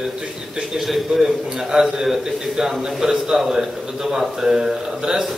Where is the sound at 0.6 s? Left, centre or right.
Centre.